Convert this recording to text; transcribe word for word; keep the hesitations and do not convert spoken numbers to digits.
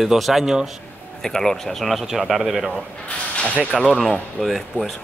Dos años. Hace calor, o sea, son las ocho de la tarde, pero hace calor no, lo de después.